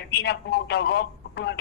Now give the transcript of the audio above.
Argentina.gov.